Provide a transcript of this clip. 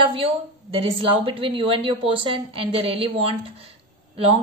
Love you. There is love between you and your person, and they really want long.